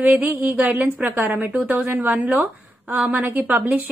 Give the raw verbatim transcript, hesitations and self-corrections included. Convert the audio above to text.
ఈ guide lines ప్రకారమే two thousand one లో మనకి పబ్లిష్.